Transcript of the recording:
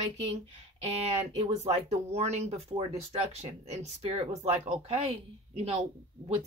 Making, and it was like the warning before destruction. And spirit was like, okay, you know, with